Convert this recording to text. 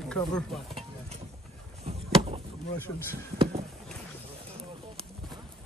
Cover from Russians.